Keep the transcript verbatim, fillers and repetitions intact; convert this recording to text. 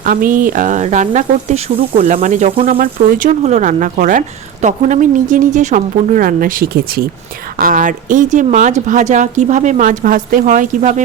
আমি রান্না করতে শুরু করলাম, মানে যখন আমার প্রয়োজন হলো রান্না করার, তখন আমি নিজে নিজে সম্পূর্ণ রান্না শিখেছি। আর এই যে মাছ ভাজা, কিভাবে মাছ ভাজতে হয়, কিভাবে।